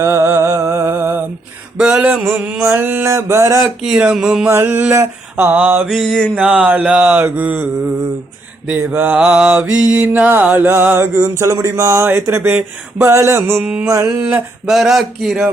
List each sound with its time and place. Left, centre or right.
0.0 s music: right
1.8 s mantra: centre
2.6 s mantra: right
3.6 s mantra: centre
4.4 s mantra: right
5.9 s mantra: centre
6.4 s mantra: centre
7.2 s mantra: right
8.7 s mantra: right
9.1 s mantra: centre; by 13.6 s right
13.6 s mantra: right
13.8 s mantra: right
14.2 s mantra: right
14.7 s a man's voice: centre